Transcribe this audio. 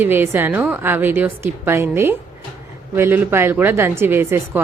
వేసాను, ఆ video skip అయింది. వెల్లుల్లిపాయలు కూడా దంచి వేసేసుకోవాలి.